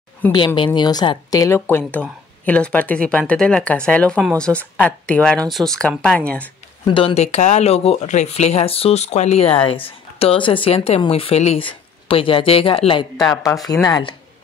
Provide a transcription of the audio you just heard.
Bienvenidos a Te lo Cuento. Y los participantes de la Casa de los Famosos activaron sus campañas, donde cada logo refleja sus cualidades. Todo se siente muy feliz, pues ya llega la etapa final.